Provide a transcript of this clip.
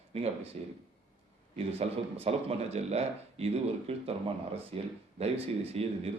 நீங்கள் அப்படி செய்கிறீங்க. இது சலஃப் மன்ஹஜ் அல்ல, இது ஒரு கீழ்த்தரமான அரசியல். தயவு செய்து செய்து நிறுத்த.